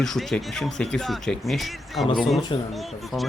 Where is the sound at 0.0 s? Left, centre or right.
Centre.